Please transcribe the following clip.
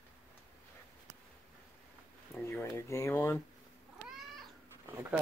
You want your game on? Okay.